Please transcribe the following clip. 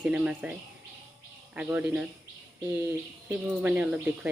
Cinema চায় আগৰ দিনত, সেইবোৰ মানে অলপ দেখুৱাই।